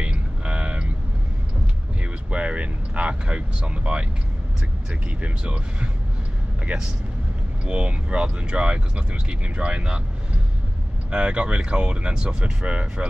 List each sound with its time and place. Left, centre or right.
0.0 s a sound: right
2.0 s speech: right
6.7 s speech: right
11.1 s speech: right